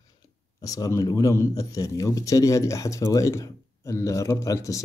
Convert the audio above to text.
أصغر من الأولى ومن الثانية، وبالتالي هذه أحد فوائد الربط على التساوي.